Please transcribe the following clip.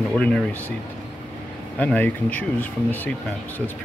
An ordinary seat. And now you can choose from the seat map. So it's